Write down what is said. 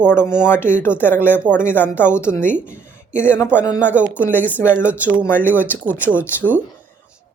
పోవడము, అటు ఇటు తిరగలేకపోవడం ఇదంతా అవుతుంది. ఇదేమైనా పని ఉన్నా గబుక్కుని లెగిసి వెళ్ళొచ్చు, మళ్ళీ వచ్చి కూర్చోవచ్చు.